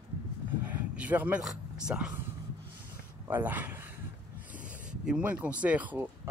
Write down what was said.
Je vais remettre ça. Voilà. Y un buen consejo.